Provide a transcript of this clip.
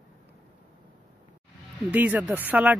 These are the salad